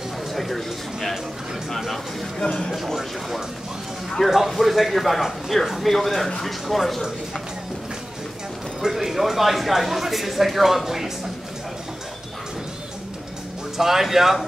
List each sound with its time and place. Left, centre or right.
0.3 s speech: centre
2.4 s speech: left
2.7 s speech: centre
4.5 s speech: centre
8.8 s speech: centre
13.7 s speech: centre